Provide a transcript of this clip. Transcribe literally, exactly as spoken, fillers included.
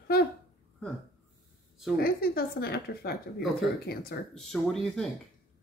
Huh. Huh. So I think that's an after effect of your Okay. throat cancer. So what do you think?